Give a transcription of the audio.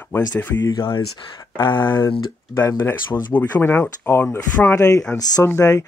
Wednesday for you guys. And then the next ones will be coming out on Friday and Sunday.